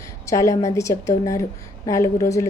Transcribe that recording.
చాలామంది చెప్తూ ఉన్నారు. 4 రోజులు.